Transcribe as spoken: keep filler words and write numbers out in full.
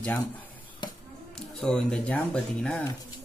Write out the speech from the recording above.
Jam. So இந்த jam பார்த்தீங்கன்னா.